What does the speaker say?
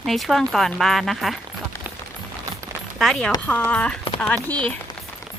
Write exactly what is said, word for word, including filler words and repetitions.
ในช่วงก่อนบานนะคะ แล้วเดี๋ยวพอตอนที่